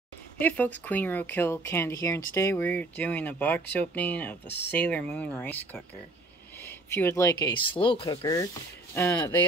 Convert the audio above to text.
Hey folks, Queen Rokill Candy here, and today we're doing a box opening of the Sailor Moon rice cooker. If you would like a slow cooker, they